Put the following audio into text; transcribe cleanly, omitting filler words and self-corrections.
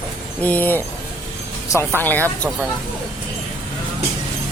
มี สองฝั่งเลยครับสองฝั่ง